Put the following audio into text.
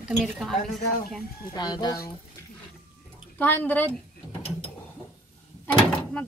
Tumirik ang aming sasakyan. Ikaw daw. 200. Ay, mag